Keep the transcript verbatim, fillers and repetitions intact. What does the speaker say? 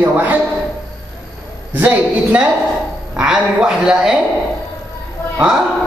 واحد زائد اثنان عامل واحد على n ها.